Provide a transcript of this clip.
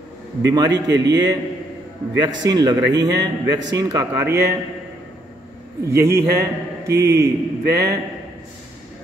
बीमारी के लिए वैक्सीन लग रही हैं। वैक्सीन का कार्य यही है कि वह।